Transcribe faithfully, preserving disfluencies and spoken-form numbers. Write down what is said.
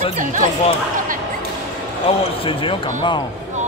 身体状况，啊，我选前又感冒。